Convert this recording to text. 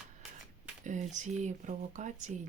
Цієї провокації.